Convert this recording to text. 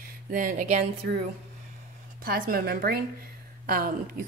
Then again, through plasma membrane, you